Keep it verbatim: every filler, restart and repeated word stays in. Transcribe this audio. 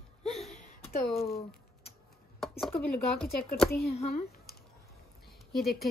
तो इसको भी लगा के चेक करते हैं हम। ये देखें।